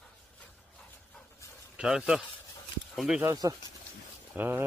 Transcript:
잘했어. 검둥이 잘했어. 아.